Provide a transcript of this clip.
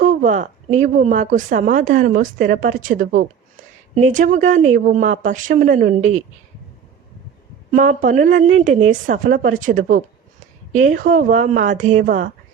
యెహోవా, నీవు మాకు సమాధానము స్థిరపరచెదువు. నిజముగా నీవు మా పక్షమున నుండి మా పనులన్నింటినీ సఫలపరచెదువు. యెహోవా మా దేవా,